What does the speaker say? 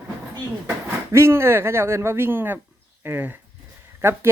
วิ่ง วิ่งเออเขาเจ้าเอิ้นว่าวิ่งครับ เออ กับเก